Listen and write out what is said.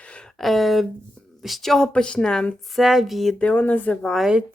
З чого почнемо? Це відео називається.